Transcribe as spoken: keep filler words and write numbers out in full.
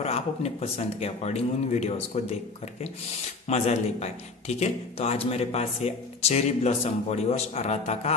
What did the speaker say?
और आप अपने पसंद के अकॉर्डिंग उन वीडियोस को देख करके मज़ा ले पाए। ठीक है, तो आज मेरे पास है cherry blossom body wash अराता का।